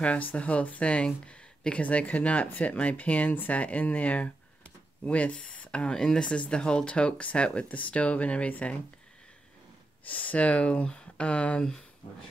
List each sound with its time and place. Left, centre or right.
0.0 s speech: left
10.0 s speech: left